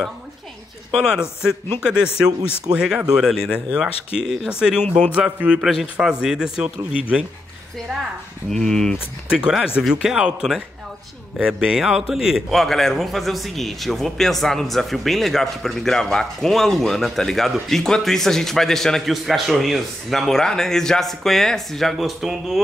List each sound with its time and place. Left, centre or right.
0.9 s a man's voice: centre
5.6 s a man's voice: centre
8.5 s speech: centre
9.3 s a man's voice: centre
12.4 s speech: centre
21.9 s a man's voice: centre